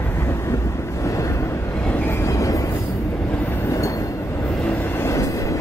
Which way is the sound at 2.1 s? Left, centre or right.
Left.